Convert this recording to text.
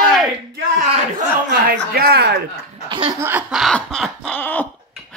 My God! Oh my God!